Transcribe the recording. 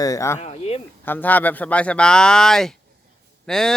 เอา อ้าวยิ้ม ทำท่าแบบสบายๆ หนึ่